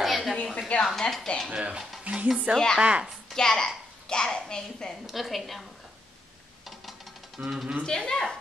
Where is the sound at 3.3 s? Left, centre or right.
Centre.